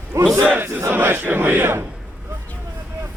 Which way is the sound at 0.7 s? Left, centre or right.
Right.